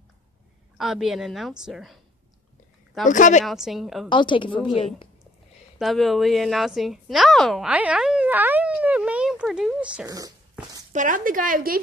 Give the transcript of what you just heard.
I'll be an announcer. I'll be announcing. I'll take it from here. That will be announcing. No, I'm the main producer. But I'm the guy who gave.